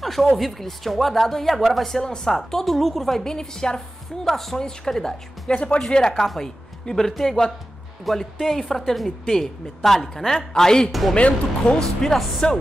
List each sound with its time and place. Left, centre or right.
0.0 s a sound: centre
0.4 s a woman's voice: centre
5.5 s speech: left
5.9 s a woman's voice: centre
10.9 s a woman's voice: centre
11.1 s speech: left
11.7 s a woman's voice: centre